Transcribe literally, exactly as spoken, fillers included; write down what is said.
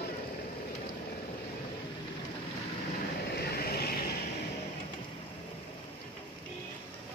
(no speech)